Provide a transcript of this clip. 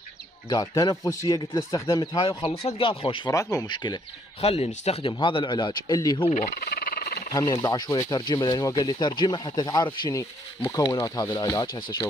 قال تنفسية. قلت له استخدمت هاي وخلصت. قال خوش فرات مو مشكلة، خلي نستخدم هذا العلاج اللي هو همين بعد شوية ترجمه، لأن هو قال لي ترجمه حتى تعرف شنو مكونات هذا العلاج. هسه شوف.